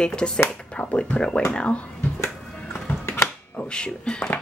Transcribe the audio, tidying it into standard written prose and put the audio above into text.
Safe to say I could probably put it away now. Oh shoot.